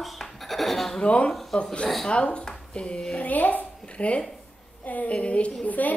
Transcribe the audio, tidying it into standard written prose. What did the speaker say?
Palabrón, Ojos Sacaos, Red, Red,